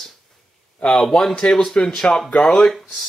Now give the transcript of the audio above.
1 tablespoon chopped garlic.